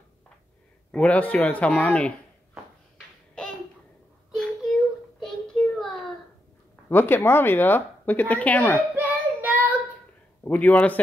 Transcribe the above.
What else do you want to tell Mommy? And thank you, thank you. Look at Mommy, though. Look at the camera. What do you want to say?